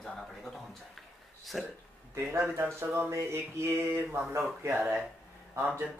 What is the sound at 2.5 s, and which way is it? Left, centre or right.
Speech, right.